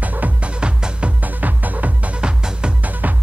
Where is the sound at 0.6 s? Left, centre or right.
Right.